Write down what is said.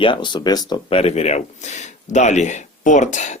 Я особисто перевіряв. Далі порт.